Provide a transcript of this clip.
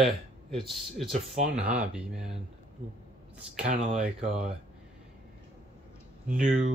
Yeah, it's a fun hobby, man. It's kind of like a new